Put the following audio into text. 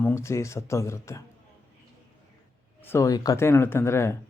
ಮುಂಗ್ಸಿ ಸತ್ತೋಗಿರುತ್ತೆ. So ಈ ಕಥೆ ಏನು ಹೇಳುತ್ತೆ ಅಂದರೆ.